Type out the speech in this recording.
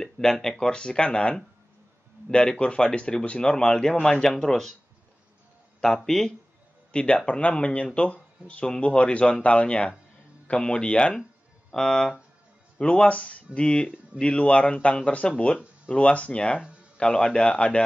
Dan ekor sisi kanan dari kurva distribusi normal dia memanjang terus, tapi tidak pernah menyentuh sumbu horizontalnya. Kemudian luas di luar rentang tersebut, luasnya kalau ada